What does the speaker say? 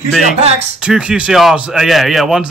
QCR packs? Two QCRs, yeah, one's